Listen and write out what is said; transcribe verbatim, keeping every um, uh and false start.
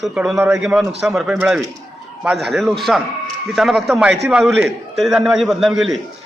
कळवणार आहे की मला नुकसान भरपाई मिळावी. माझं झालेलं नुकसान मी त्यांना फक्त माहिती मागवली तरी त्यांनी माझी बदनामी केली.